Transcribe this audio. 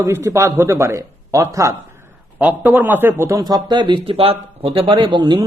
বৃষ্টিপাত হতে পারে। অর্থাৎ অক্টোবর মাসের প্রথম সপ্তাহে বৃষ্টিপাত হতে পারে এবং নিম্ন।